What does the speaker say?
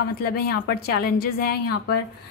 मतलब है यहाँ पर चैलेंजेस हैं, यहाँ पर।